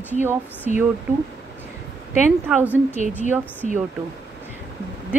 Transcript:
Of CO2, 10,000 kg of CO2.